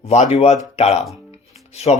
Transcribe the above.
वादविवाद टाळा.